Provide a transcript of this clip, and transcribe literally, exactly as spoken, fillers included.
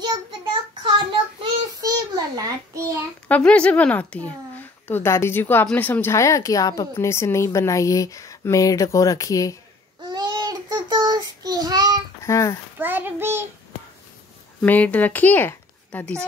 अपना खाना अपने से बनाती है। अपने से बनाती है। तो दादी जी को आपने समझाया कि आप अपने से नहीं बनाइए, मेड को रखिए? मेड तो, तो उसकी है। हाँ, पर भी मेड रखी है दादी जी।